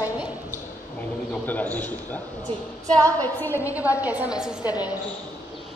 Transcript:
My name is Doctor Rajesh Gupta. Ji sir, आप vaccine लगने के बाद कैसा महसूस कर रहे हैं?